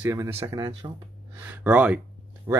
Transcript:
See them in the second-hand shop. Right.